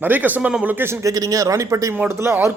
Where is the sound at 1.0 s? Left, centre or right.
Right.